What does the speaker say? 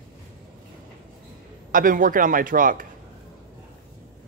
I've been working on my truck.